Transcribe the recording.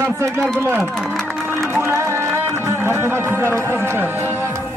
Qarsaklar bilan. Marhamat, sizlar o'tkazishadi.